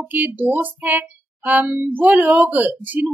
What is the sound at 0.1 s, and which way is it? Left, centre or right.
A woman's voice, right.